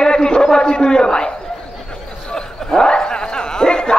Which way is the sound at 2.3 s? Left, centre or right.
Centre.